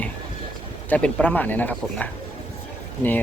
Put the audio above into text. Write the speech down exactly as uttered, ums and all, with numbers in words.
จะเป็นประมาณนี้นะครับผมนะ นี่